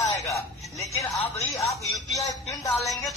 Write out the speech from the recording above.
आएगा, लेकिन अभी आप यूपीआई पिन डालेंगे।